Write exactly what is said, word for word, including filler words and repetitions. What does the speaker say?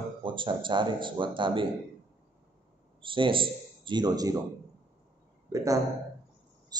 ઓછા ચાર એક્સ વત્તા બે, શેષ જીરો જીરો. બેટા.